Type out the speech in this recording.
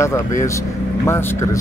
Cada vez más creciente.